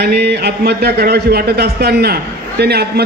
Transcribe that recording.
आणि आत्महत्या करावीशी वाटत असताना त्यांनी आत्महत्या.